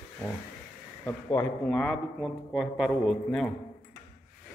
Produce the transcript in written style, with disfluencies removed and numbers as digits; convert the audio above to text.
Ó, tanto corre para um lado quanto corre para o outro, né? Ó.